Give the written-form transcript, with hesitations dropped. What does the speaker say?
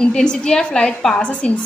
Intensity of light passes.